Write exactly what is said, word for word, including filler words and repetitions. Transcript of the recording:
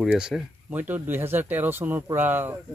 কৰি আছে? মইতো দুহেজাৰ তেৰ চনৰ পৰা।